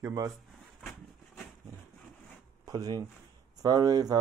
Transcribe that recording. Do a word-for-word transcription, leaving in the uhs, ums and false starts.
You must put in very, very.